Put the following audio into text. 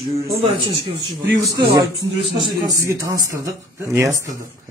Онда Приводты айтып түсіндіресің. Сізге таныстырдық, Иә. Таныстырдық.